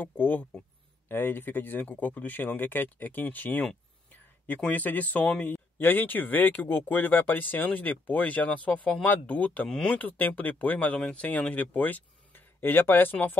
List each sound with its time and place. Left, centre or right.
0.0 s speech: left
4.6 s speech: left
11.0 s speech: left